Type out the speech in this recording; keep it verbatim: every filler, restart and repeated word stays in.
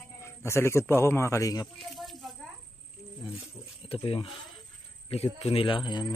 Nasa likod po ako, mga kalingap. Ayan po. Ito po yung likod po nila. Ayan.